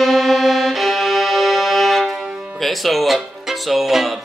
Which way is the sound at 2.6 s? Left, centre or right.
Centre.